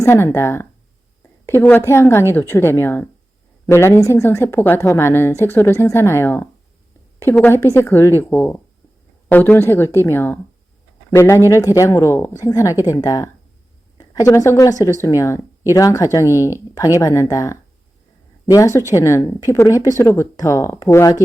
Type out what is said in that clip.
생산한다. 피부가 태양광에 노출되면 멜라닌 생성 세포가 더 많은 색소를 생산하여 피부가 햇빛에 그을리고 어두운 색을 띠며 멜라닌을 대량으로 생산하게 된다. 하지만 선글라스를 쓰면 이러한 과정이 방해받는다. 뇌하수체는 피부를 햇빛으로부터 보호하기